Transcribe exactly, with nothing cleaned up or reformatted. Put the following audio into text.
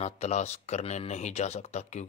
तलाश करने नहीं जा सकता, क्योंकि।